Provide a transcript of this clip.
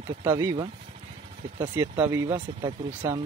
Esta está viva, esta sí está viva, se está cruzando.